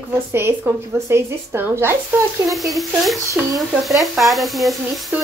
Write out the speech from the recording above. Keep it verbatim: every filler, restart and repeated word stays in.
Com vocês, como que vocês estão? Já estou aqui naquele cantinho que eu preparo as minhas misturas.